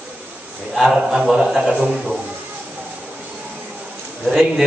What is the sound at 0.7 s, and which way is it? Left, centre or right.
A man's voice, centre.